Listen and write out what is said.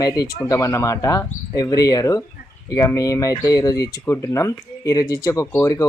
అయితే ఇచ్చుకుంటాం అన్నమాట every year. ఇక మేమైతే ఈరోజు ఇచ్చుకుంటున్నాం. ఈరోజు ఇచ్చి ఒక కోరిక.